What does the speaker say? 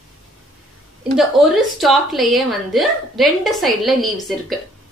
இந்த ஒரு ஸ்டாக்லயே வந்து ரெண்டு சைட்ல லீவ்ஸ் இருக்கு.